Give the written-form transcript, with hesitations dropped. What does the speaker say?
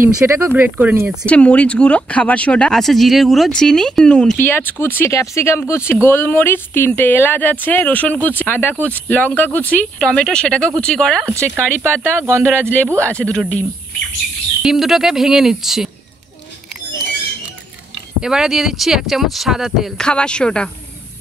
সেটাকেও গ্রেট করে নিয়েছি। মরিচ গুঁড়ো, খাবার সোডা আছে, জিরের গুঁড়ো, চিনি, নুন, পেঁয়াজ কুচি, ক্যাপসিকাম কুচি, গোলমরিচ, 3টে এলাচ আছে, রসুন কুচি, আদা কুচি, লঙ্কা কুচি, টমেটো সেটাকেও কুচি করা হচ্ছে, কারি পাতা, গন্ধরাজ লেবু আছে, দুটো ডিম। ডিম দুটোকে ভেঙে নিচ্ছি। এবারে দিয়ে দিচ্ছি 1 চামচ সাদা তেল, খাবার সোডা।